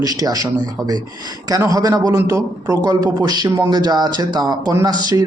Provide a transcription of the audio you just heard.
40টি আসনই হবে। কেন হবে না বলুন তো? প্রকল্প পশ্চিমবঙ্গে যা আছে তা কন্যাশ্রী।